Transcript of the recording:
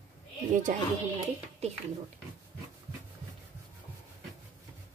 ये जाएगी हमारी तीसरी रोटी।